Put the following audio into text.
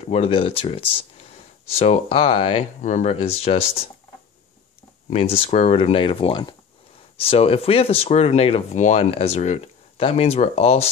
What are the other two roots? So I, remember, is just means the square root of negative 1. So if we have the square root of negative 1 as a root, that means we're